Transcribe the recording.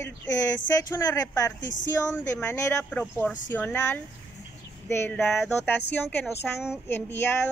Se ha hecho una repartición de manera proporcional de la dotación que nos han enviado.